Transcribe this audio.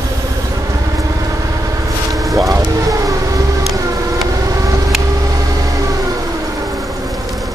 Wow.